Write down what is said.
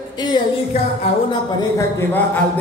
Y elija a una pareja que va al